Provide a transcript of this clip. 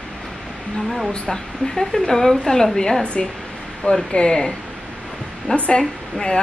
No me gusta. No me gustan los días así porque, no sé, me da.